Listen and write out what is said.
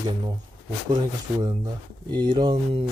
뭐 그러니까 죽어야 된다. 이런.